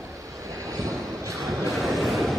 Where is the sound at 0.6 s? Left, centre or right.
Right.